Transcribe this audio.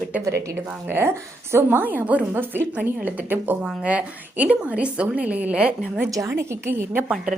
விட்டு விரட்டிடுவாங்க. ஸோ மாயாவும் ரொம்ப ஃபீல் பண்ணி அழுதுட்டு போவாங்க. இந்த மாதிரி சூழ்நிலையில் நம்ம ஜானகிக்கு என்ன பண்ணுறது?